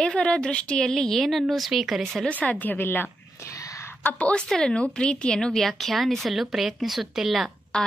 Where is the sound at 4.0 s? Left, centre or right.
Left.